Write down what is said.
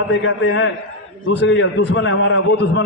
बातें कहते हैं, दूसरे ये दुश्मन है हमारा, वो दुश्मन।